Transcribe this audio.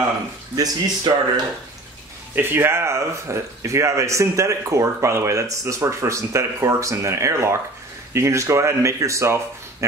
This yeast starter, if you have a synthetic cork, by the way, this works for synthetic corks and then airlock, you can just go ahead and make yourself.